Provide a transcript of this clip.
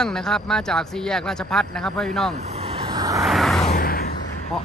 นะครับ มาจากสี่แยกราชภัฏนะครับพ่อพี่น้อง เพราะ